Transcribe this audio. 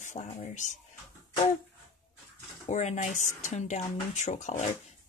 Flowers, or a nice toned down neutral color.